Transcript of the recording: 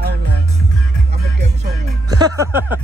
Allah. Amit kayak songo.